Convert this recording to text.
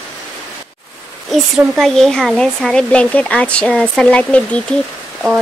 इस रूम का ये हाल है, सारे ब्लैंकेट आज सनलाइट में दी थी और।